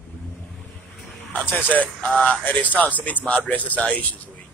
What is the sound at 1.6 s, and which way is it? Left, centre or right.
Speech, left.